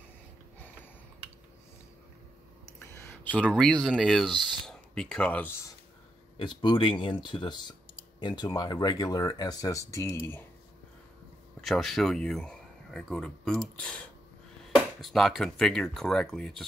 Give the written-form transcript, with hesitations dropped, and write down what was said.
So the reason is because it's booting into my regular SSD, which I'll show you. I go to boot. It's not configured correctly. It just